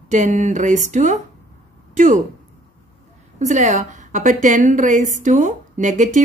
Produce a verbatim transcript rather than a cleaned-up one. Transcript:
Ten raise to two. മനസ്സിലായോ? അപ്പൊ ten raise to negative.